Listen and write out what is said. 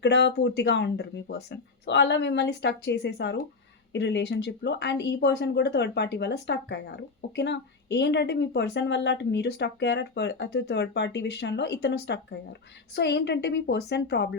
ఇక్కడ పూర్తిగా ఉండరు మీ పర్సన్. సో, అలా మిమ్మల్ని స్టక్ చేసేసారు ఈ రిలేషన్షిప్లో. అండ్ ఈ పర్సన్ కూడా థర్డ్ పార్టీ వల్ల స్టక్ అయ్యారు. ఓకేనా? ఏంటంటే మీ పర్సన్ వల్ల అటు మీరు స్టక్ అయ్యారు. అటు థర్డ్ పార్టీ విషయంలో ఇతను స్టక్ అయ్యారు. సో, ఏంటంటే మీ పర్సన్ ప్రాబ్లమ్.